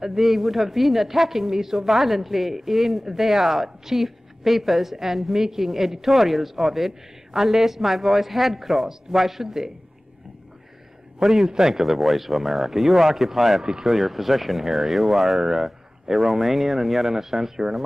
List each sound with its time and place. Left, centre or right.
0.0 s a man's voice: centre
11.1 s a man's voice: centre
13.9 s speech: centre